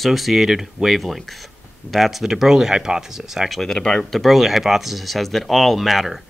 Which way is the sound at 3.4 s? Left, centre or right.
Centre.